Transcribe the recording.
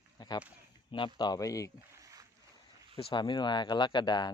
นะครับ นับต่อไปอีก พฤษภามิถุนากรกฎา